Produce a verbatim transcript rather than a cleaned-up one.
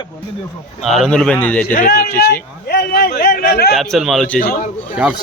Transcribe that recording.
ఆరు వందలు పోయింది ఇది అయితే రేట్ వచ్చేసి. క్యాప్సల్ మాల్ వచ్చేసి.